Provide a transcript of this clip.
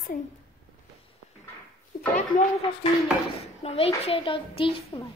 Ik leg morgen vast hier neer. Dan weet je dat die is voor mij.